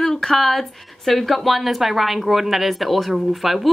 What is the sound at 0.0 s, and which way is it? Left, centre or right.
Speech, centre.